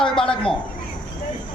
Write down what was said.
આવે બાળકમાં.